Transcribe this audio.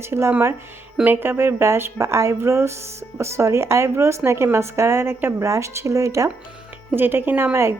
ছিল আমার মেকআপের ব্রাশ বা আইব্রোস, সরি আইব্রোস নাকি মাস্কারার একটা ব্রাশ ছিল এটা, যেটা কিনা আমার।